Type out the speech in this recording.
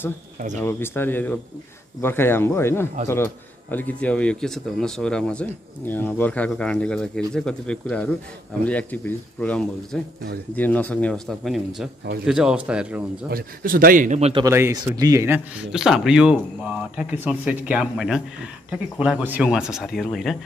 अब बिस्तारै बर्खायाम भयो होइन, तर अलिकति अब यो के छ त भन्दा सौरामा चाहिँ बर्खाको कारणले गर्दाखेरि चाहिँ कतिपय कुराहरू हामीले एक्टिभिटी प्रोग्रामहरू चाहिँ दिन नसक्ने अवस्था पनि हुन्छ। त्यो चाहिँ अवस्था हेरेर हुन्छ। हजुर, त्यसो दाइ होइन, मैले तपाईँलाई यसो लिएँ होइन, जस्तो हाम्रो यो ठ्याक्कै सनसेट क्याम्प होइन, ठ्याक्कै खोलाको छेउमा छ साथीहरू होइन।